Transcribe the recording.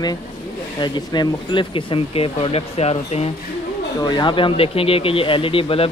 में, जिसमें मुख्तलिफ़ किस्म के प्रोडक्ट्स तैयार होते हैं। तो यहाँ पे हम देखेंगे कि ये LED bulb.